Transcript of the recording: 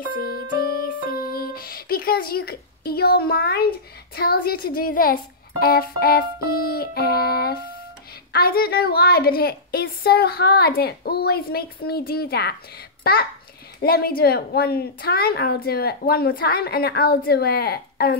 C, D, C. Because your mind tells you to do this. F, F, E, F. I don't know why, but it is so hard. It always makes me do that. But let me do it one time. I'll do it one more time, and I'll do it.